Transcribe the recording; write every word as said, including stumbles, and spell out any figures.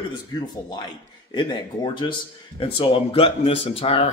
Look at this beautiful light. Isn't that gorgeous? And so I'm gutting this entire